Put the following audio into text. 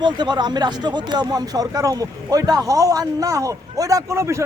বলতে পারো আমি রাষ্ট্রপতি হবো, আমি সরকার হবো, ওইটা হও আর না হও ওইটা কোনো বিষয়।